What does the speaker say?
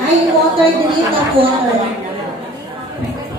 Ay, water, dili tap water.